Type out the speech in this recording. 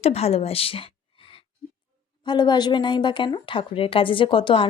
ভালোবাসে। ভালোবাসবে নাই বা কেন? ঠাকুরের কাজে যে কত।